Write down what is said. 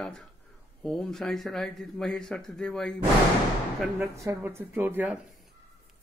ओम साई सराय विद्महे सत्यदेवाय तन्नः सर्व प्रचोदयात्।